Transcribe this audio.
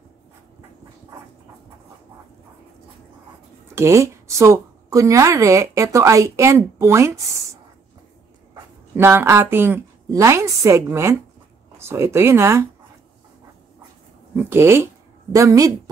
Okay? So, kunyari, ito ay endpoints ng ating line segment. So, ito yun ha. Okay? The midpoint.